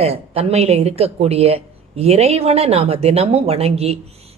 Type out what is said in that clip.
தன்மையில இருக்கக்கூடிய இறைவனை நாம தினமும் வணங்கி.